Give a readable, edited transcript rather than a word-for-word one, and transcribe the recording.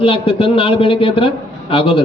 ಆಗ್ತೈತೆ ನಾಳೆ ಬೆಳಗ್ಗೆ ಎದ್ರ ಆಗೋದಿಲ್ಲ.